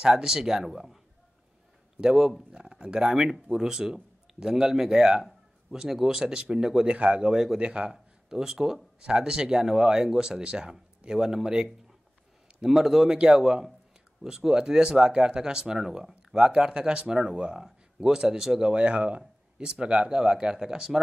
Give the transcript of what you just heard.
सादृश्य ज्ञान हुआ। जब वो ग्रामीण पुरुष जंगल में गया, उसने गो सदृश पिंड को देखा, गवय को देखा, तो उसको सादृश्य ज्ञान हुआ, अयं गो सदृशः। ये हुआ नंबर 1। नंबर 2 में क्या हुआ, उसको अतिदेश वाक्यार्थ का स्मरण हुआ, वाक्यार्थ का स्मरण हुआ, गो सदृशो गवयः, इस प्रकार का वाक्यार्थ का स्मरण।